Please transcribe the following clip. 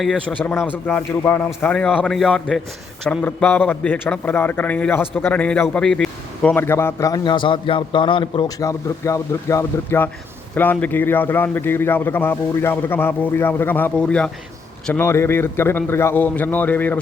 शर्मणां सत्रार्चरूपाणां स्थाने आहवनीयार्थे क्षणं कृत्वा भवद्भिः क्षणप्रदारकरणीयः हस्तुकरणीय उपवीति। ओमर्घपात्रान्यासाद्या उत्तानानि प्रोक्ष्या उद्धृत्या उद्धृत्या उद्धृत्य तिलान् विकीर्या तिलान् विकीर्या उदकमापूर्या उदकमापूर्या उदकमापूर्य शन्नो देवीरित्यभिमन्त्र्य। ॐ शन्नो देवीर।